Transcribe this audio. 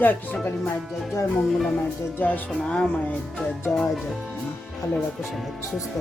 জয় কৃষ্ণকালী মায়ের জয়, জয় মঙ্গলা মায়ের জয়, জয় সোনা মায়ের জয়, জয় জয় মা। ভালো রাখো সবাইকে, সুস্থ।